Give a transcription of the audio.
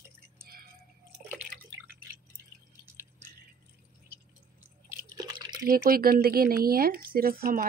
ये कोई गंदगी नहीं है, सिर्फ हमारे।